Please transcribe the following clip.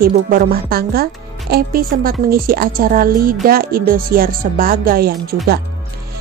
Sibuk berumah tangga, Epi sempat mengisi acara Lida Indosiar sebagai juga.